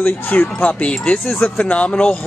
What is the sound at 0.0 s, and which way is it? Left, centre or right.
Speech, left.